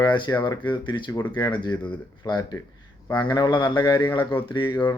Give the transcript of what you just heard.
അവർക്ക് തിരിച്ചു കൊടുക്കുകയാണ് ചെയ്തത് ഫ്ലാറ്റ്. അപ്പോൾ അങ്ങനെയുള്ള നല്ല കാര്യങ്ങളൊക്കെ ഒത്തിരി.